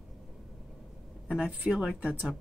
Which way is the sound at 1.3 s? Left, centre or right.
Centre.